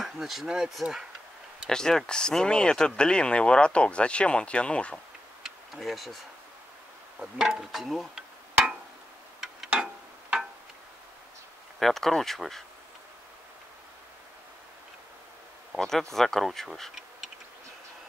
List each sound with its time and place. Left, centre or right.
0.0 s speech: centre
1.7 s speech: centre
5.4 s tick-tock: centre
7.2 s speech: centre
9.7 s a sound: centre
11.8 s speech: centre
15.7 s speech: centre